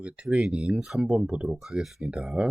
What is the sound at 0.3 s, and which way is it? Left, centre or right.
Speech, centre.